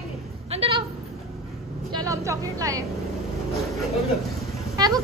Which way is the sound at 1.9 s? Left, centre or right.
Centre.